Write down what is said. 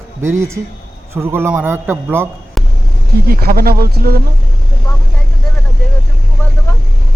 বেরিয়েছি, শুরু করলাম আরও একটা ব্লগ। কি কি খাবে না বলছিল যেন? বাবু চাইতে দেবে না, যে হচ্ছে মোবাইল দেবো।